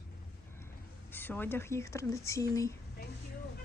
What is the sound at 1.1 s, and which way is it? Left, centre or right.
Speech, centre.